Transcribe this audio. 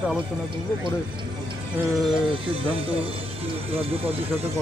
আলোচনা করব, করে সিদ্ধান্ত রাজ্য পার্টির সাথে।